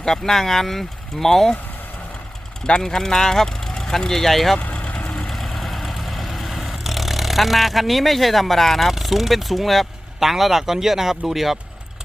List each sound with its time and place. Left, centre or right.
0.0 s speech: centre
2.6 s speech: centre
4.5 s vehicle: left
5.3 s vehicle: centre